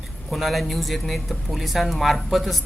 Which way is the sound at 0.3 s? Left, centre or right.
Centre.